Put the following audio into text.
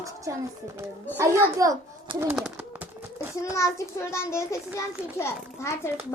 Çıkacağını hissediyorum. Ay yok yok. Turuncu. Şunun azıcık şuradan delik açacağım çünkü her tarafı.